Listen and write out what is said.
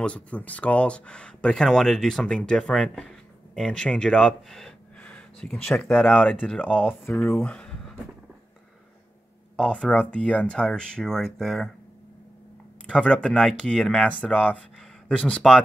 Was with some skulls, but I kind of wanted to do something different and change it up. So you can check that out. I did it all throughout the entire shoe right there. Covered up the Nike and masked it off. There's some spots.